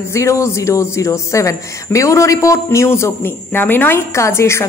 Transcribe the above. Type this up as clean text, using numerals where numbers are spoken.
0007। Bureau report, news Agni. নামে নয়, কাজে।